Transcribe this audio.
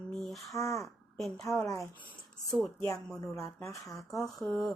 มีค่าเป็นเท่าไหร่ สูตรยังโมดูลัสนะคะ ก็คือ